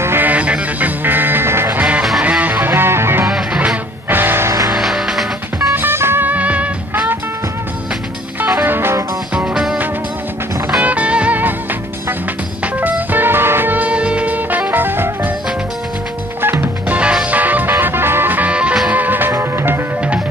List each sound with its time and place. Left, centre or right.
0.0 s music: right
0.3 s music: centre
3.3 s music: centre
4.1 s music: right
4.7 s music: centre
5.7 s music: right
8.6 s music: right
9.5 s music: centre
10.8 s music: centre
12.8 s music: right
16.3 s music: right
16.9 s music: centre; by 19.8 s right